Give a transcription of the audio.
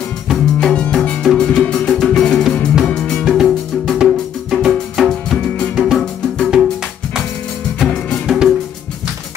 (no speech)